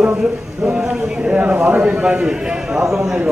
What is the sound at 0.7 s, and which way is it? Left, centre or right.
A man's voice, right.